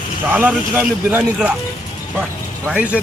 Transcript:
చాలా రుచిగా ఉంది బిర్యానీ ఇక్కడ. రైస్.